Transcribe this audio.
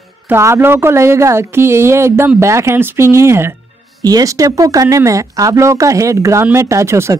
तो आप लोगों को लगेगा कि ये एकदम back hand spring ही है। ये स्टेप को करने में आप लोगों का हेड ग्राउंड में टच हो सकता।